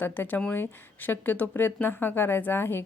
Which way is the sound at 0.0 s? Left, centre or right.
Left.